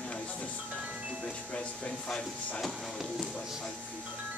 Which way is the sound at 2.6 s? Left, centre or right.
Centre.